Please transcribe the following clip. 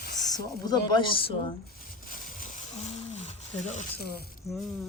Bu da baş soğan. Dereotu.